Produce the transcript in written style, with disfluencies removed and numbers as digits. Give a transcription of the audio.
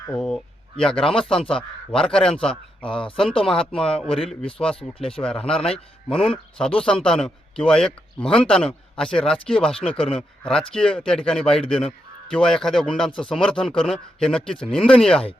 या ग्रामस्थांचा, वारकऱ्यांचा संत महात्मावरील विश्वास उठल्याशिवाय राहणार नाही. म्हणून साधू संतानं किंवा एक महंतानं असे राजकीय भाषणं करणं, राजकीय त्या ठिकाणी बाईट देणं किंवा एखाद्या गुंडांचं समर्थन करणं हे नक्कीच निंदनीय आहे.